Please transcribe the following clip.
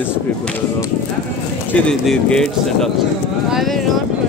These people are see the gates and also. I will not.